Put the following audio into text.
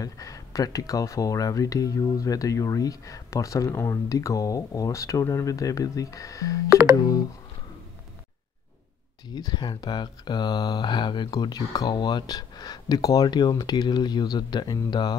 Practical for everyday use, whether you're a person on the go or student with a busy schedule. These handbags have a good you covered. The quality of material used in the